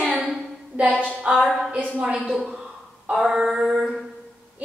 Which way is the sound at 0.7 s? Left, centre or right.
Right.